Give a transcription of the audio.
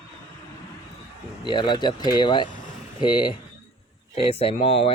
เดี๋ยวเราจะเทไว้ เทใส่หม้อไว้